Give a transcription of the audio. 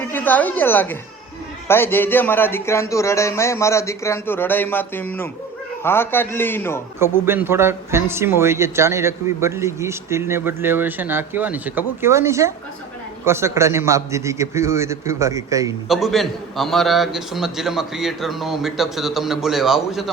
તો આવી ગયા લાગે. ભાઈ, દે દે મારા દીકરાને તું રડાઈમાં, મારા દીકરાને તું રડાઈમાં તું એમનું હા કાઢલી નો. કબુબેન થોડા ફેન્સીમાં હોય કે ચાની રકવી બદલી ગઈ, સ્ટીલને બદલે હવે છે ને આ કેવાની છે? કબુ કેવાની છે? કસકડાની માપ દીધી કે પીવું હોય તો પીવું, બાકી કઈ નહીં. કબુબેન, અમારા ગીર સોમનાથ જિલ્લામાં ક્રિએટરનો મીટઅપ છે તો તમને બોલાવ્યા, આવું છે?